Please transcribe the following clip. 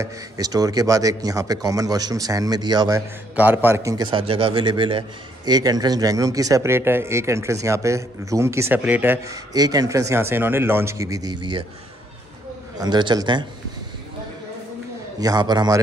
Store के बाद एक यहाँ पे कॉमन वॉशरूम सहन में दिया हुआ है, कार पार्किंग के साथ जगह अवेलेबल है। एक entrance drawing room की सेपरेट है, एक एंट्रेंस यहाँ पे रूम की सेपरेट है, एक एंट्रेंस यहाँ से इन्होंने लॉन्च की भी दी हुई है। अंदर चलते हैं। यहाँ पर हमारे।